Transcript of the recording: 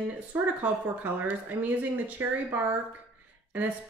Sort of called Four Colors. I'm using the Cherry Bark and